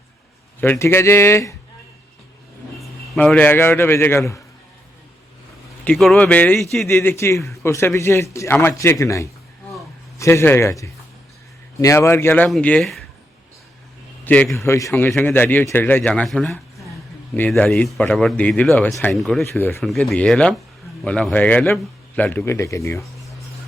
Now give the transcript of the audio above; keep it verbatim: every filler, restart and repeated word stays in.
শরীর ঠিক আছে? বাবরে, এগারোটা বেজে গেল, কী করবো? বেরিয়েছি, দিয়ে দেখছি পোস্ট অফিসে আমার চেক নাই, শেষ হয়ে গেছে। নিয়ে আবার গেলাম, গিয়ে চেক ওই সঙ্গে সঙ্গে দাঁড়িয়ে ওই ছেলেটা জানাশোনা, নিয়ে দাঁড়িয়ে পটাপট দিয়ে দিল। আবার সাইন করে সুদর্শনকে দিয়ে এলাম। বললাম হয়ে গেলে লালটুকে ডেকে নিও।